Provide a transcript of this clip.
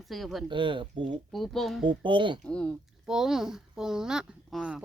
ซื้อเพิ่น เออ ปู่ ปู่ปง ปู่ปง ปง ปงเนาะ อ๋อ